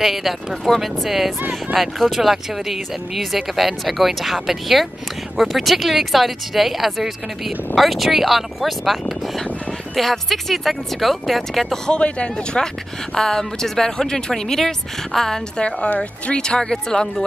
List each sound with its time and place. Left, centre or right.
0.0 s speech: centre
9.9 s speech: centre
12.0 s speech: left
13.1 s speech: centre
15.9 s speech: left